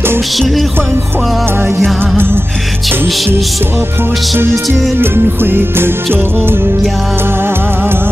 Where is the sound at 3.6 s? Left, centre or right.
Right.